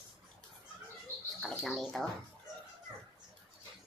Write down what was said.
So, kabit lang dito.